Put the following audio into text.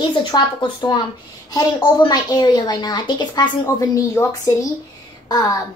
Is a tropical storm heading over my area right now. I think it's passing over New York City.